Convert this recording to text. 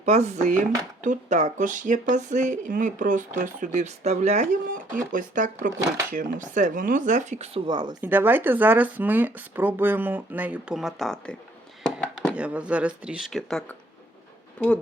Пази. Тут також є пази, і ми просто сюди вставляємо і ось так прокручуємо. Все, воно зафіксувалося. І давайте зараз ми спробуємо нею помотати. Я вас зараз трішки так.